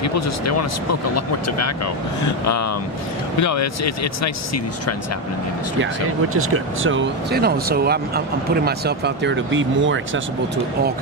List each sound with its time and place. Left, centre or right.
0.0 s speech: left
2.2 s speech: left
6.3 s speech: right